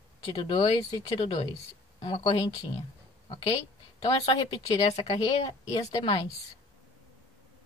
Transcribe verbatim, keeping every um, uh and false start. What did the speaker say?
Tiro dois e tiro dois, uma correntinha, ok? Então, é só repetir essa carreira e as demais.